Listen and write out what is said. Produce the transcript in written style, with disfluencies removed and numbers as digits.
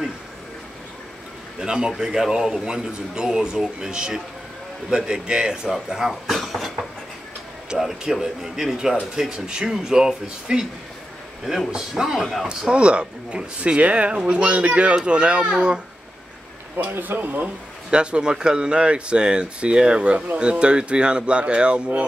Then I'm up there, got all the windows and doors open and shit to let that gas out the house. Try to kill that nigga. Then he tried to take some shoes off his feet, and it was snowing outside. Hold up. Sierra was one of the girls on Elmore? Probably so, Mom. That's what my cousin Eric saying. Sierra in the 3300 block of Elmore.